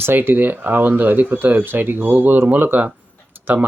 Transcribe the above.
Website ಇದೆ. ಆ ಒಂದು ಅಧಿಕೃತ ವೆಬ್ಸೈಟಿಗೆ ಹೋಗೋದ್ರ ಮೂಲಕ ತಮ್ಮ.